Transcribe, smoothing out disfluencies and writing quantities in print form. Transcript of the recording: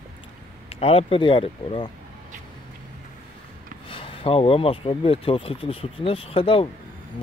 არაფერი არ იყო რა. აუ, ამას ვყვები 1-4 წლის უწინეს, ხედავ.